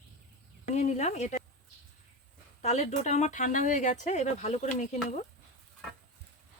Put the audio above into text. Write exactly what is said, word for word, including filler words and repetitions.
নিয়ে নিলাম। এটা তালের ডোটা আমার ঠান্ডা হয়ে গেছে, এবার ভালো করে মেখে নেব।